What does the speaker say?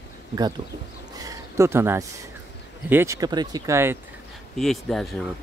году. Тут у нас речка протекает, есть даже вот